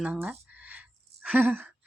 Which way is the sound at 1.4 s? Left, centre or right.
Right.